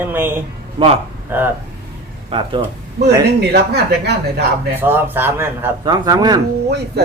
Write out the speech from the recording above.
ใหม่ บ่ ครับ ปาดตัว มื้อหนึงนี่รับงานแต่งานไหนถามเนี่ย สองสามนั่นครับ สองสามงาน โอ้ย